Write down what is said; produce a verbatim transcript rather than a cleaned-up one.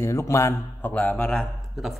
Lookman hoặc là Maran. Cứ tập.